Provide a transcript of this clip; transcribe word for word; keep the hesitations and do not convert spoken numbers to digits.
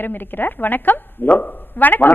இருக்கிறார். வணக்கம். ஹலோ. வணக்கம்.